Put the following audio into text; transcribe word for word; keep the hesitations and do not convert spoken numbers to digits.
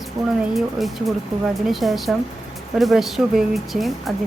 Spoon നെയ്യ് ഒഴിച്ച് കൊടുക്കുക. അതിനുശേഷം ഒരു ബ്രഷ് ഉപയോഗിച്ച് അതിന്.